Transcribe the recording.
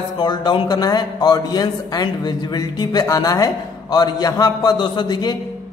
Scroll down करना है, audience and visibility पे आना है और यहाँ पर दोस्तों देखिए।